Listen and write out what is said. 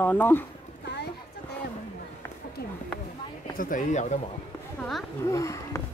咯。質地有得冇？嚇？